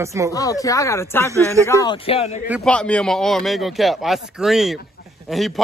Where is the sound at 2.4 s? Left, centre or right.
Centre.